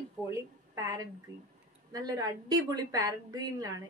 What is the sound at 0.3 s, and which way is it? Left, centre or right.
A woman's voice, centre.